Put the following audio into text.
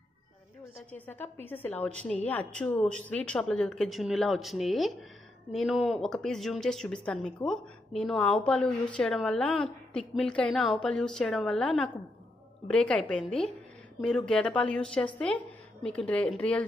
ఉల్టా చేశాక పీసెస్ ఇలా వచ్చినాయి. అచ్చు స్వీట్ షాప్లో దొరికే జున్నులా వచ్చినాయి. నేను ఒక పీస్ జూమ్ చేసి చూపిస్తాను మీకు. నేను ఆవు పాలు యూస్ చేయడం వల్ల, థిక్ మిల్క్ అయినా ఆవు పాలు యూస్ చేయడం వల్ల నాకు బ్రేక్ అయిపోయింది. మీరు గేదె పాలు యూస్ చేస్తే మీకు రియల్.